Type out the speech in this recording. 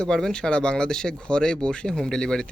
পারবেন সারা বাংলাদেশে ঘরে বসে হোম ডেলিভারিতে।